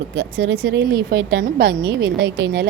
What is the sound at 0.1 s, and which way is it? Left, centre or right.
A woman's voice, right.